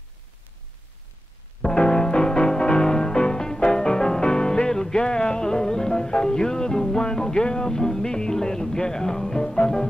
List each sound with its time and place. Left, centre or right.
1.6 s music: centre